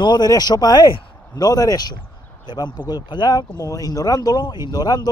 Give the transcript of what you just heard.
No derecho para él, no derecho. Te va un poco para allá, como ignorándolo, ignorándolo.